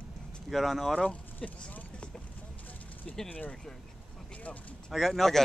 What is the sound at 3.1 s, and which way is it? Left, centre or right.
Speech, centre.